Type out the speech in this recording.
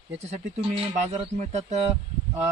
याच्यासाठी तुम्ही बाजारात मिळतात.